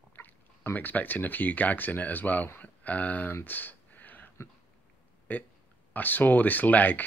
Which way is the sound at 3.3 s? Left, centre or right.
Left.